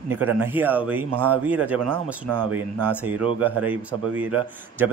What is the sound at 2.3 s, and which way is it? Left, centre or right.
Speech, right.